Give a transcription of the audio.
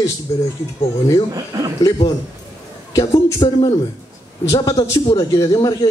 Στην περιοχή του Πωγωνίου. Λοιπόν, και ακόμη τους περιμένουμε. Τζάμπα τα τσίπουρα, κύριε Δήμαρχε.